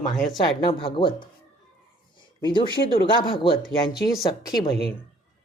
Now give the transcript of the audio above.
माहेरचं आडनाव भागवत. विदुषी दुर्गा भागवत यांची ही सख्खी बहीण.